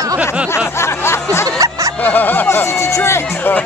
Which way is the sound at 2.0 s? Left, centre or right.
Left.